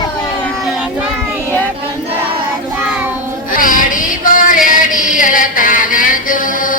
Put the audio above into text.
ಗಾಡಿ ಬೋರ್ಯಾಡಿ ಅಳತಾನ ಜೋ.